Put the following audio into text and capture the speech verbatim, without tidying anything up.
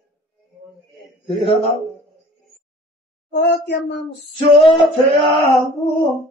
Te amo. Oh, te amamos. Yo te amo.